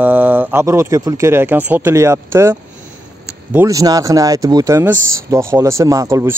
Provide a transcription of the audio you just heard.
Оборот ga pul kerak ekan, sotilyapti. Bo'lish narxini aytib o'tamiz. Xudo xolasa ma'qul bo'lsa.